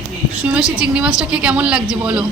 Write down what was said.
সুমেশি, চিংড়ি মাছটা খেয়ে কেমন লাগছে বলো?